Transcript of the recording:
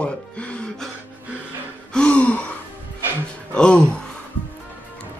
Oh.